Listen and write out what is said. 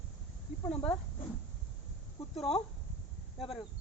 இப்போ நம்ம குத்துறோம். இதை பாருங்க.